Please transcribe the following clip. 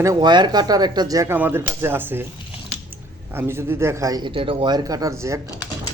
এখানে ওয়্যার কাটার একটা জ্যাক আমাদের কাছে আছে, আমি যদি দেখাই, এটা একটা ওয়্যার কাটার জ্যাক।